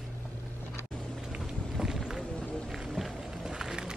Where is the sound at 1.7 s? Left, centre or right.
Centre.